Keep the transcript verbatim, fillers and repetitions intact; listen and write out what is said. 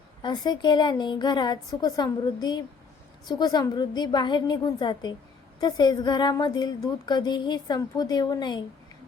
असे केल्याने घरात सुखसमृद्धी सुखसमृद्धी बाहेर निघून जाते. तसेच घरामधील दूध कधीही संपू देऊ नये.